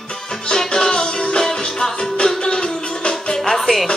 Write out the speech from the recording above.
Así.